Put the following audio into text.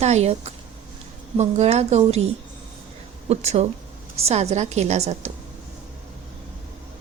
दायक मंगळागौरी उत्सव साजरा केला जातो.